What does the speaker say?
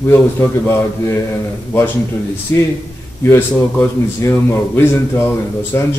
We always talk about Washington, D.C., U.S. Holocaust Museum, or Wiesenthal in Los Angeles.